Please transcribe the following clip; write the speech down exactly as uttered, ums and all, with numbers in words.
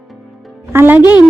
అలాగే.